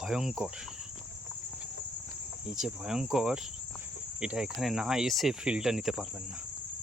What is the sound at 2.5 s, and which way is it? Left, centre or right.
Speech, centre.